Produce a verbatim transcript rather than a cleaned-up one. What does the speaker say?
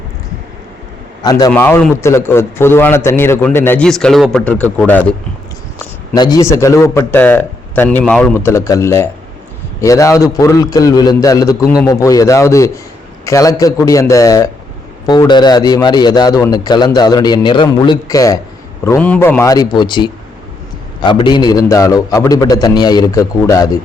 அந்த மாவுல் முத்தலக் பொதுவான தண்ணீரை கொண்டு நஜீஸ் கழுவப்பட்டிருக்கக்கூடாது. நஜீஸை கழுவப்பட்ட தண்ணி மாவுல் முத்தலக் அல்ல. ஏதாவது பொருட்கள் விழுந்து அல்லது குங்குமம் போய் ஏதாவது கலக்கக்கூடிய அந்த பவுடர் அதே மாதிரி ஏதாவது ஒன்று கலந்து அதனுடைய நிறம் முழுக்க ரொம்ப மாறி போச்சு அப்படின்னு இருந்தாலோ அப்படிப்பட்ட தண்ணியாக இருக்கக்கூடாது.